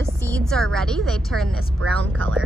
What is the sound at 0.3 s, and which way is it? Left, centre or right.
A woman's voice, centre.